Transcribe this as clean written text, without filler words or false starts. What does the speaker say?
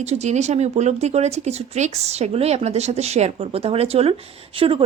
কিছু জিনিস আমি উপলব্ধি করেছি, কিছু ট্রিক্স, সেগুলোই আপনাদের সাথে শেয়ার করব। তাহলে চলুন শুরু করি।